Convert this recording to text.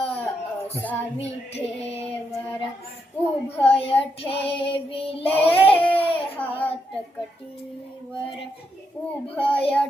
असा विठेवर, उभय ठेविले हात कटीवर, उभय.